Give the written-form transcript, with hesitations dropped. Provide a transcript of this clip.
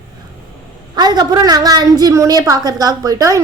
அதுக்கப்புறம் நாங்கள் 5 முனியை பார்க்கறதுக்காக போயிட்டோம்.